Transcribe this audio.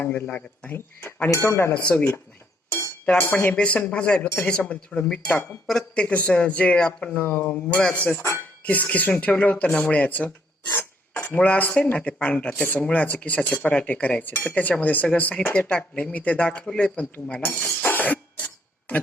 चांगलं लागत नाही आणि तोंडाला चव येत नाही. तर आपण हे बेसन भाजायलो तर ह्याच्यामध्ये थोडं मीठ टाकून परत ते कसं जे आपण मुळाचं खिसून ठेवलं होतं ना, मुळ्याचं, मुळा असते ना ते पांढरा, त्याचं मुळाचे किसाचे पराठे करायचे. तर त्याच्यामध्ये सगळं साहित्य टाकले, मी ते दाखवलंय पण तुम्हाला.